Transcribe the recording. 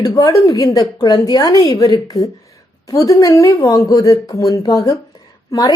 ஈடுபாடு மிகுந்த குழந்தையான இவருக்கு புது நன்மை வாங்குவதற்கு முன்பாக மறை.